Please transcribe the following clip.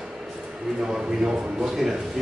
We know from looking at the